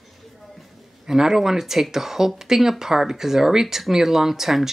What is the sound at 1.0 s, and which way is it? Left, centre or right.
Speech, centre.